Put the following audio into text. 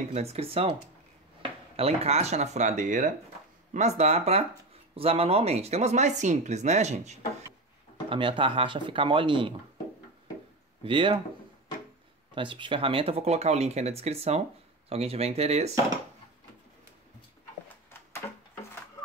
Link na descrição. Ela encaixa na furadeira, mas dá pra usar manualmente. Tem umas mais simples, né, gente? A minha tarraxa fica molinha. Viram? Então, esse tipo de ferramenta, eu vou colocar o link aí na descrição, se alguém tiver interesse.